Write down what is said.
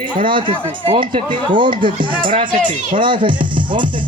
Parasakthi. Om Shakti. Om Shakti. Parasakthi. Parasakthi. Om Shakti.